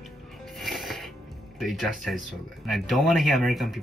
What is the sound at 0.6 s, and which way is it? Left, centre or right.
Music, centre.